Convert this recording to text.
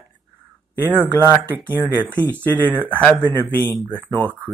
The Intergalactic Unity of Peace have intervened with North Korea.